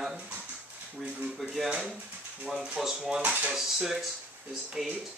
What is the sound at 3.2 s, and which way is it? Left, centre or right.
Speech, right.